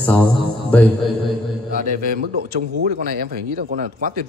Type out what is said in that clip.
6, 7. Để về mức độ chống hú thì con này em phải nghĩ là con này quá tuyệt.